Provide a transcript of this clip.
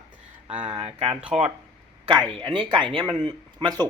การทอดไก่ อันนี้ไก่เนี่ยมันสุก